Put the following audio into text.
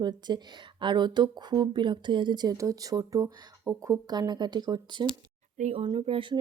হচ্ছে। আর ও তো খুব বিরক্ত হয়ে যাচ্ছে, যেহেতু ছোটো, ও খুব কান্নাকাটি করছে। এই অন্নপ্রাশনের।